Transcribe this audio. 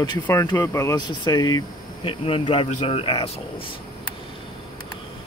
Too far into it, but let's just say hit and run drivers are assholes.